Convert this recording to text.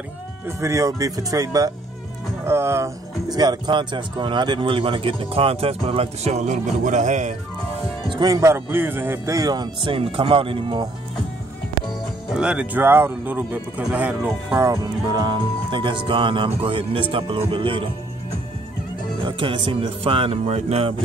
This video will be for Treybot. He's got a contest going on. I didn't really want to get in the contest, but I'd like to show a little bit of what I have. It's green bottle blues in here, but they don't seem to come out anymore. I let it dry out a little bit because I had a little problem, but I think that's gone now. I'm gonna go ahead and mist up a little bit later. I can't seem to find them right now, but